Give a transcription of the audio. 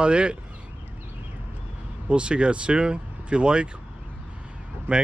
About it. We'll see you guys soon. If you like,